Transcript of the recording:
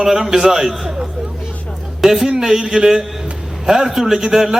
Onarım bize ait. Definle ilgili her türlü giderler.